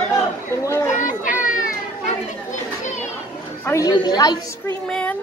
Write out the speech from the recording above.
Are you the ice cream man?